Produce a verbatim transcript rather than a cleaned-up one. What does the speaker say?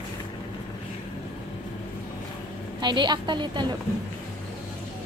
Heidi, akta lite nu.